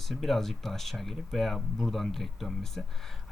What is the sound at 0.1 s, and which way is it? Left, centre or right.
Speech, centre.